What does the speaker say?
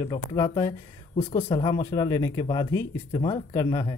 Doctor आता है उसको सलाह मशवरा लेने के बाद ही इस्तेमाल करना है।